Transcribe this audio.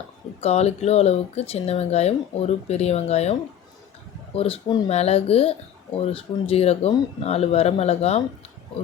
1/4 kilo அளவுக்கு சின்ன வெங்காயம், ஒரு பெரிய வெங்காயம், ஒரு ஸ்பூன் மிளகு, ஒரு ஸ்பூன் ஜீரகம், 4 வரமிளகாய்.